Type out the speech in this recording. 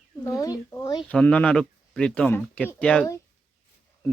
চন্দন আৰু প্ৰীতম কেতিয়া?